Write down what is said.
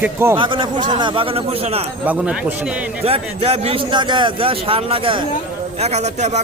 কম। বাগানে পুষে না, বাগানে পুষে না। বাগুনের পোষে না। যে বিষ লাগে, যে সার লাগে, 1000 টাকা।